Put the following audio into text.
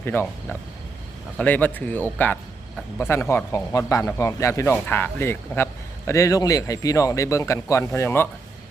พี่น้องนะครับ ก็เลยมาถือโอกาสบ่สั้นฮอดห้องฮอดบ้านนะพี่น้องญาติพี่น้องถาเลขนะครับก็ได้ลงเลขให้พี่น้องได้เบิ่งกันก่อนพี่น้องเนาะ